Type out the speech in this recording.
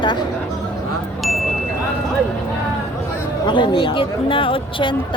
Mahigit na 80.